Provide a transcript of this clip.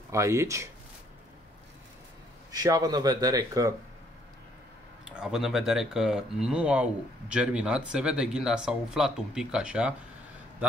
Aici. Și având în vedere că nu au germinat, se vede ghinda s-a umflat un pic așa, da?